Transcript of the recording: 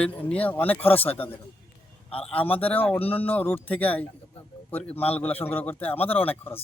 নিয়ে অনেক খরচ হয় তাদের। আর আমাদেরও অন্য অন্য রুট থেকে এই মালগুলো সংগ্রহ করতে আমাদেরও অনেক খরচ।